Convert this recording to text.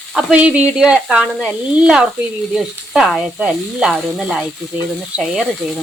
അപ്പോൾ ഈ വീഡിയോ കാണുന്ന എല്ലാവർക്കും ഈ വീഡിയോ ഇഷ്ടമായപ്പോൾ എല്ലാവരും ഒന്ന് ലൈക്ക് ചെയ്തൊന്ന് ഷെയർ ചെയ്ത്.